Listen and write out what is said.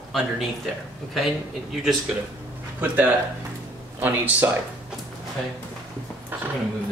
underneath there, okay? And you're just going to put that on each side, okay? So we're going to move